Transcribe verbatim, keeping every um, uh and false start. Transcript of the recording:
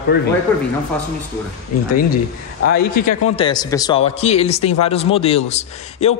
Corvin. Ou é Corvin, não faço mistura. Entendi. Aí o que que acontece, pessoal? Aqui eles têm vários modelos. Eu